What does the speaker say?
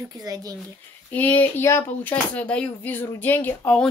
За деньги. И я, получается, даю Визору деньги, а он